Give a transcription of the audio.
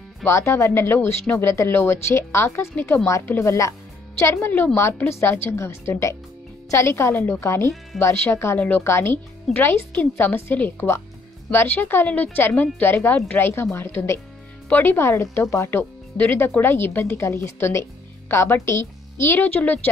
వాతావరణంలో ఉష్ణోగ్రతల్లో వచ్చే ఆకస్మిక మార్పుల వల్ల చర్మంలో మార్పులు సహజంగా వస్తుంటాయి. చలికాలంలో కానీ వర్షాకాలంలో కానీ డ్రై స్కిన్ సమస్యలు ఎక్కువ. వర్షాకాలంలో చర్మం త్వరగా డ్రైగా మారుతుంది. పొడి బారడంతో పాటు దురద కూడా ఇబ్బంది కలిగిస్తుంది. కాబట్టి ఈ రోజుల్లో